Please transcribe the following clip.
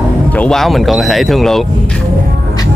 Chủ báo mình còn có thể thương lượng.